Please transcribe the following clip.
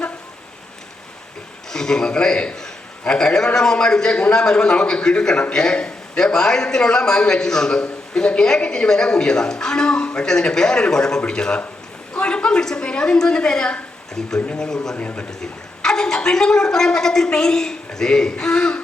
മക്കളെ, ആ കഴിവരുടെ മോന്മാർ ഉച്ചയ്ക്ക് ഉണ്ണാൻ വരുമ്പോ നമുക്ക് കിടുക്കണം. പായസത്തിനുള്ള വാങ്ങി വെച്ചിട്ടുണ്ട്. പിന്നെ കേക്ക് ഇച്ചിരി വില കൂടിയതാ. ആണോ? പക്ഷെ അതിന്റെ പേരൊരു കുഴപ്പം പിടിച്ചതാ. കുഴപ്പം പിടിച്ച പേര്? അതെന്തോന്ന് പേരാ? അത് ഈ പെണ്ണുങ്ങളോട് പറയാൻ പറ്റത്തില്ല. അതെന്താ പെണ്ണുങ്ങളോട് പറയാൻ പറ്റാത്തൊരു പേര്? അതേ. ആ.